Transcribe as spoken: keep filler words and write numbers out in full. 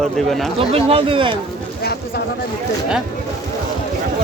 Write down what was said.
দিবে না। চব্বিশ ফল দিবেন। হ্যাঁ।